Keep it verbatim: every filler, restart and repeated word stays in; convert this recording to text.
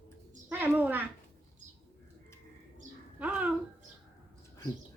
ใช่หมูนะ อ๋อ